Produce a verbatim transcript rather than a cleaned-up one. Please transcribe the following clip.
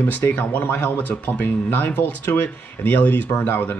A mistake on one of my helmets of pumping nine volts to it, and the L E Ds burned out within